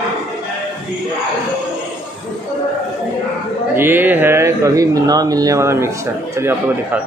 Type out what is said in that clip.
ये है कभी ना मिलने वाला मिक्सचर। चलिए आप लोगों को दिखाते।